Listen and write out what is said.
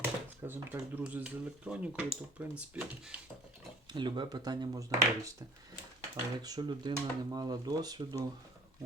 скажімо так, дружить з електронікою, то в принципі любе питання можна вирішити. Але якщо людина не мала досвіду,